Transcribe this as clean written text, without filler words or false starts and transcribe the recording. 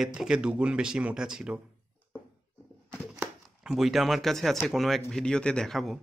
এর থেকে দুগুণ বেশি মোটা ছিল। বইটা আমার কাছে আছে, কোনো এক ভিডিওতে দেখাবো।